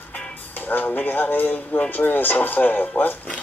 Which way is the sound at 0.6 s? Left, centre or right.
Left.